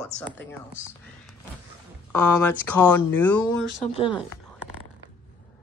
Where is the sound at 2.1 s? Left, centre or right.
Left.